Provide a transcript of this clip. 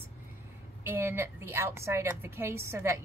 in the outside of the case so that